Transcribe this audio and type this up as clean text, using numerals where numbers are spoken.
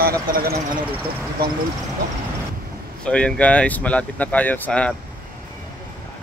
Hanap talaga ng ano rito, ibang mall. So ayan guys, malapit na tayo sa